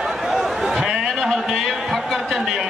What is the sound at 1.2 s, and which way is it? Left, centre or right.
A man's voice, centre.